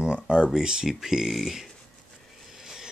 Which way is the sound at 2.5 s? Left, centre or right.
Centre.